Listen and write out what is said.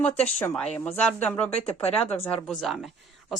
Те, що маємо. Зараз будемо робити порядок з гарбузами.